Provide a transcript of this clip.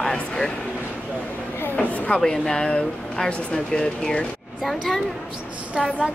Ask her. It's probably a no. Ours is no good here. Sometimes Starbucks.